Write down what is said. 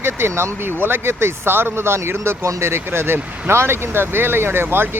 உலகத்தை நம்பி உலகத்தை சார்ந்துதான் இருந்து கொண்டிருக்கிறது. நாளைக்கு இந்த வேலை என்னுடைய வாழ்க்கை.